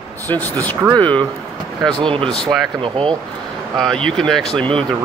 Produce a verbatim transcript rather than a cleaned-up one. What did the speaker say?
Since the screw has a little bit of slack in the hole, uh, you can actually move the